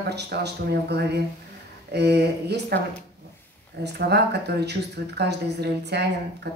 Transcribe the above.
Прочитала, что у меня в голове. Есть там слова, которые чувствует каждый израильтянин.